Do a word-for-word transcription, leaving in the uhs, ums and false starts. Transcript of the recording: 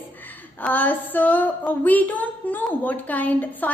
Uh, so uh, we don't know what kind. So.